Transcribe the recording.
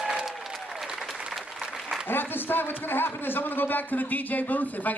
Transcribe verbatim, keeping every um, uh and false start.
And at this time, what's gonna happen is I'm gonna go back to the D J booth. If I